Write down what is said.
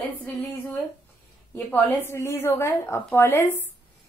Release हुए, ये pollens release हो गए और पॉलेंस।